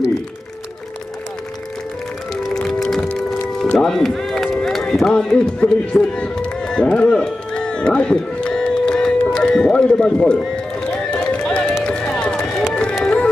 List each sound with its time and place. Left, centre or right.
2.5 s music: centre
4.6 s run: centre
5.1 s a man's voice: centre
11.1 s run: centre
13.0 s music: centre